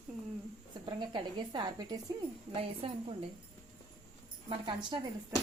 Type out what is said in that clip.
శుభ్రంగా కడిగేసి ఆరబెట్టేసి ఇలా వేసామనుకోండి, మనకు అంచనా తెలుస్తుంది.